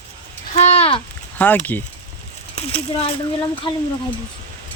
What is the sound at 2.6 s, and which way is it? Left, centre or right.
Speech, centre.